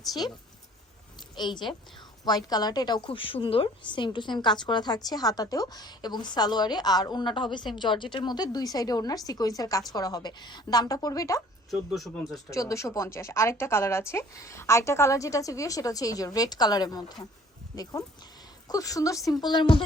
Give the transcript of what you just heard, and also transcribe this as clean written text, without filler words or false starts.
এই যে হোয়াইট কালারটা, এটাও খুব সুন্দর, same to same কাজ করা থাকছে হাতাতেও এবং সালোয়ারে। আর ওড়নাটা হবে সেম জর্জেটের মধ্যে, দুই সাইডে ওড়নার সিকোয়েন্সের কাজ করা হবে। দামটা পড়বে এটা 1450 টাকা। 1450। আরেকটা কালার আছে, আরেকটা কালার যেটা আছে ভিউয়ার্স, সেটা হচ্ছে এই যে রেড কালারের মধ্যে। দেখুন খুব সুন্দর সিম্পলের মধ্যে।